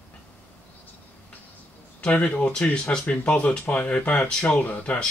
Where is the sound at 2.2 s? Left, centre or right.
Centre.